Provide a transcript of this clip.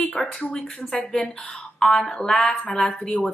Or 2 weeks since I've been on last. My last video was